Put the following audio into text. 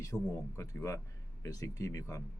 ชั่วโมง ก็ถือว่าเป็นสิ่งที่มีความ